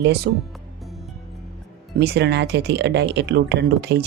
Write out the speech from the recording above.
લેશું. મિશ્રણ હાથેથી અડાય એટલું ઠંડુ થઈ.